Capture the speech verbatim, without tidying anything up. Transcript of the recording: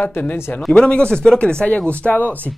Tendencia, ¿no? Y bueno, amigos, espero que les haya gustado. Si